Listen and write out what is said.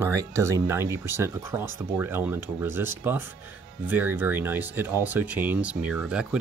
All right, does a 90% across the board elemental resist buff. Very, very nice. It also chains Mirror of Equity.